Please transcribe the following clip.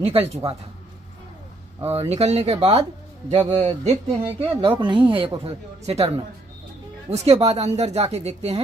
निकल चुका था। और निकलने के बाद जब देखते हैं कि लॉक नहीं है एक सेटर में, उसके बाद अंदर जाके देखते हैं।